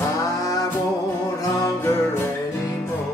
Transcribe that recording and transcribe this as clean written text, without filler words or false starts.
I won't hunger anymore.